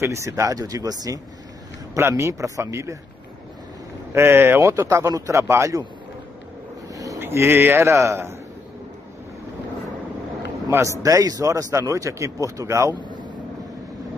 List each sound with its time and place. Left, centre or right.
0.0 s speech: right
2.0 s speech: right
2.6 s speech: right
4.1 s speech: right
6.9 s a sound: right
7.2 s speech: right
10.8 s a man's voice: right